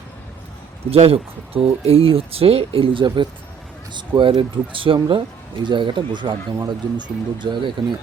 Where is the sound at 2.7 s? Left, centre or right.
Right.